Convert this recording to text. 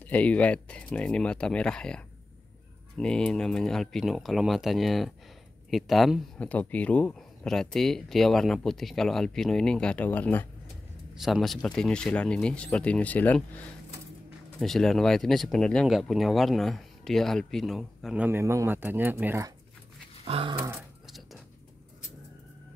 Eye white. Nah, ini mata merah ya. Ini namanya albino. Kalau matanya hitam atau biru berarti dia warna putih. Kalau albino ini enggak ada warna. Sama seperti New Zealand ini, seperti New Zealand. New Zealand White ini sebenarnya nggak punya warna, dia albino karena memang matanya merah.